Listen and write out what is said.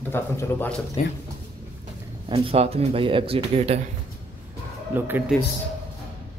बताता हूँ, चलो बाहर चलते हैं। एंड साथ में भाई एग्जिट गेट है, look at this.